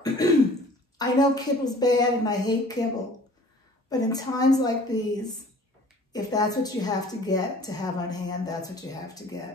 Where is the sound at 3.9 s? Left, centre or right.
Centre.